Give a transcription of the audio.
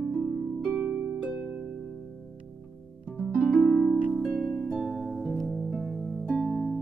(no speech)